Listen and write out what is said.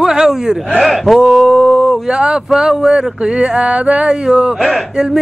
Wuxuu yidhi: how ya Afawerqi aadayo.